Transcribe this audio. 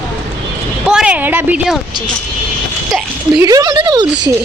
পরে এটা ভিডিও হচ্ছে। ভিডিওর মধ্যে তো বলতেছি।